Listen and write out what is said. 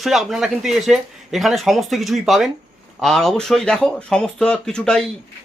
আপনারা কিন্তু এসে এখানে সমস্ত কিছুই পাবেন। আর অবশ্যই দেখো সমস্ত কিছুটাই।